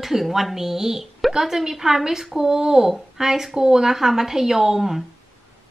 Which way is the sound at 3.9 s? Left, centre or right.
Centre.